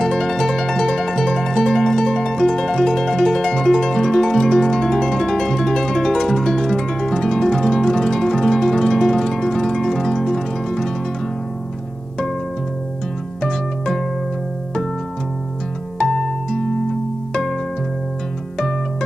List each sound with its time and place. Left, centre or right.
0.0 s harp: centre
13.4 s harp: centre
16.0 s music: centre